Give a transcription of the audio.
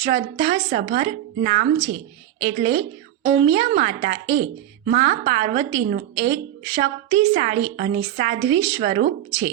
શ્રદ્ધાસભર નામ છે. એટલે ઉમિયા માતા એ મા પાર્વતીનું એક શક્તિશાળી અને સાધ્વી સ્વરૂપ છે.